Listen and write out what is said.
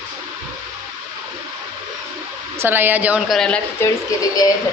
चला या जेवण करायला. खिचडीच केलेली आहे.